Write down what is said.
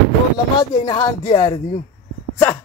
Dood lamaadiyayna haan diyaaradiyo. Sax.